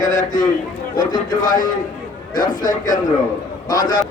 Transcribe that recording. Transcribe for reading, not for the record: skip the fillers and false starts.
একটি ঐতিহ্যবাহী ব্যবসায়িক কেন্দ্র বাজার।